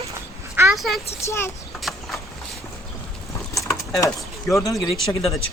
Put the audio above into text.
Al sana çiçek. Evet. Gördüğünüz gibi iki şekilde de çıkıyor.